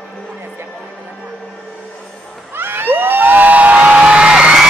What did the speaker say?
กูเนี่ยเสียงแห้งไปแล้วเนี่ย